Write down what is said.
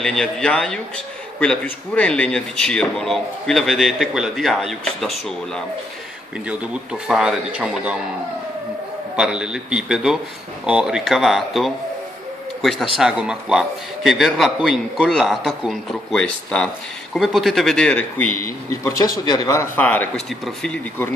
Legna di Aiux, quella più scura è in legna di cirmolo. Qui la vedete, quella di Aiux da sola. Quindi ho dovuto fare, diciamo, da un parallelepipedo, ho ricavato questa sagoma qua, che verrà poi incollata contro questa. Come potete vedere qui, il processo di arrivare a fare questi profili di cornice